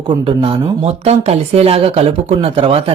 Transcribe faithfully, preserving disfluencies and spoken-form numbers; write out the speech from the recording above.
కలుపుకుంటున్నాను. మొత్తం కలిసేలాగా కలుపుకున్న తర్వాత.